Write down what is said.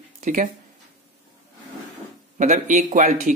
ठीक है, मतलब एक कॉइल ठीक।